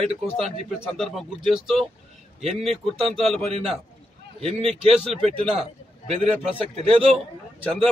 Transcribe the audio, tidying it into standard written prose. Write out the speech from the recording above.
బయటకు వస్తానని చెప్పి సందర్భం గుర్తు చేస్తూ, ఎన్ని కుతంత్రాలు పడినా, ఎన్ని కేసులు పెట్టినా బెదిరే ప్రసక్తి లేదు.